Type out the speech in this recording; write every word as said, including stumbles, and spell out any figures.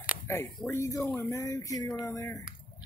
Hey, where you going, man? You can't go down there.